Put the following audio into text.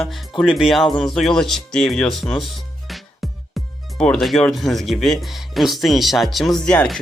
Kulübeyi aldığınızda yola çık diyebiliyorsunuz. Burada gördüğünüz gibi usta inşaatçımız diğer.